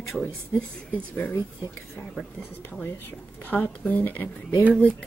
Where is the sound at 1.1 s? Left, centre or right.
Left.